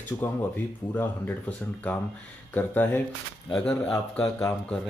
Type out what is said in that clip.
चुका हूँ, अभी पूरा 100% काम करता है। अगर आपका काम कर रहा